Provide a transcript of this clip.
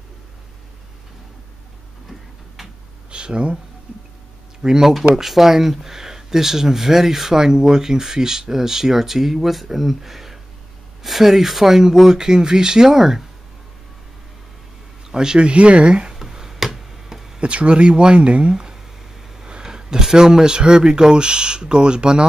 So, remote works fine. This is a very fine working CRT with a very fine working VCR. As you hear, it's rewinding. The film is Herbie Goes Bananas.